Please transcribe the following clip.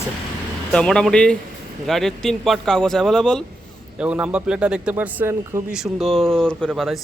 তো মোটামুটি গাড়ির 3 পার্ট কাগজ অ্যাভেলেবল এবং নাম্বার প্লেটটা দেখতে পাচ্ছেন খুবই সুন্দর করে বাঁধাইছে।